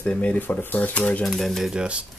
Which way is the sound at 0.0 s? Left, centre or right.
Centre.